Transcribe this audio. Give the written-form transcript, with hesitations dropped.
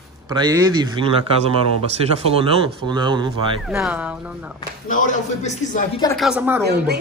Pra ele vir na Casa Maromba, você já falou não? Falou não, não vai. Não, não, não. Na hora ela foi pesquisar, o que que era Casa Maromba?